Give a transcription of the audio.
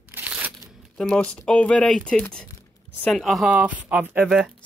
The most overrated centre-half I've ever